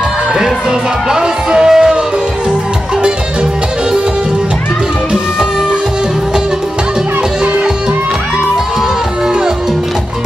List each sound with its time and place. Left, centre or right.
1.1 s music: right